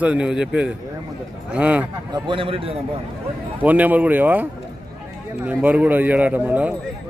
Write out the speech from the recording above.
నువ్వు చెప్పేది. Phone number కూడా ఇవ్వా? నెంబర్ కూడా ఇయ్యడట మళ్ళా.